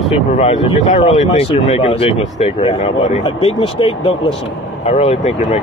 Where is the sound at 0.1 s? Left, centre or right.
Left.